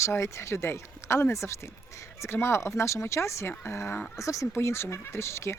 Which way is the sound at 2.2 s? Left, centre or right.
Left.